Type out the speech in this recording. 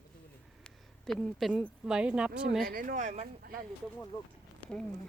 เป็นไว้นับใช่ไหม น้อยๆมันนั่นอยู่ตรงนู้นลูก อืม